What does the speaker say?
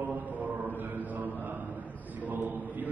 For doing some simple.